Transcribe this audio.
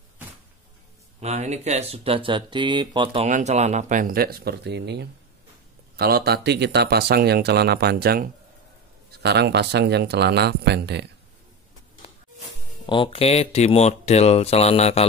Nah, ini guys sudah jadi potongan celana pendek seperti ini. Kalau tadi kita pasang yang celana panjang, sekarang pasang yang celana pendek. Oke, di model celana kali